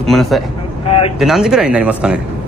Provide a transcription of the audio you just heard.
ごめんなさい。で、何時ぐらいになりますかね？